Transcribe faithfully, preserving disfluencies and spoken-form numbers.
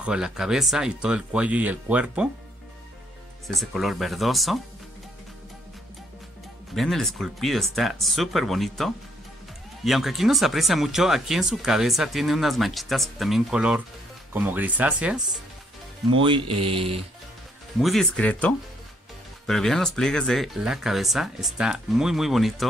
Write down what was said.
De la cabeza y todo el cuello y el cuerpo. Es ese color verdoso. Vean el esculpido, está súper bonito. Y aunque aquí no se aprecia mucho, aquí en su cabeza tiene unas manchitas también color como grisáceas. Muy, eh, muy discreto. Pero vean los pliegues de la cabeza, está muy muy bonito.